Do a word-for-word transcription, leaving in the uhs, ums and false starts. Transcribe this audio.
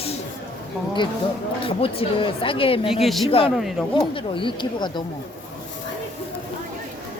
이게 너 값어치를 싸게 하면 이게 십만 원이라고? 힘들어. 일 킬로그램가 넘어.